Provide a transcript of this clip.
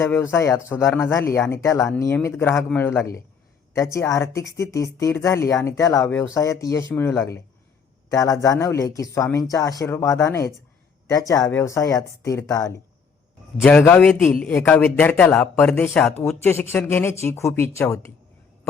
व्यवसायात सुधारणा झाली आणि त्याला नियमित ग्राहक मिळू लागले. त्याची आर्थिक स्थिती स्थिर झाली आणि त्याला व्यवसायात यश मिळू लागले. त्याला जाणवले की स्वामींच्या आशीर्वादानेच त्याच्या व्यवसायात स्थिरता आली. जळगाव येथील एका विद्यार्थ्याला परदेशात उच्च शिक्षण घेण्याची खूप इच्छा होती.